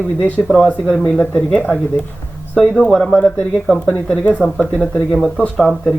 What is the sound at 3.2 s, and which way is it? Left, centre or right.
Speech, centre.